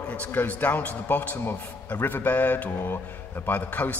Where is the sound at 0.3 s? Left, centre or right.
Left.